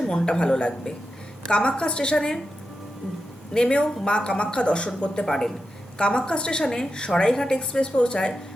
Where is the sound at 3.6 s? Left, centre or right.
Left.